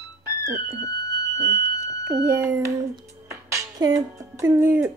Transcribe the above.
Yeah, can't believe.